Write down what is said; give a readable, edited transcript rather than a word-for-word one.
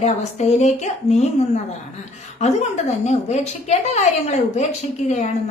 അവസ്ഥയിലേക്ക് നീങ്ങുന്നതാണ്. അതുകൊണ്ട് തന്നെ ഉപേക്ഷിക്കേണ്ട കാര്യങ്ങളെ ഉപേക്ഷിക്കുകയാണ്.